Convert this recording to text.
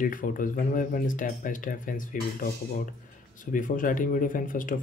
Delete photos one by one, step by step friends, we will talk about. So before starting video friends, first of